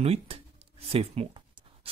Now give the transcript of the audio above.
With safe mode.